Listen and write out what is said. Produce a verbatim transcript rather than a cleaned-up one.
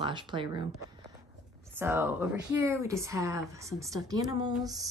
Slash playroom. So over here we just have some stuffed animals.